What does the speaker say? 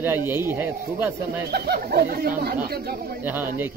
यही है, सुबह से मैं परेशान था यहाँ आने।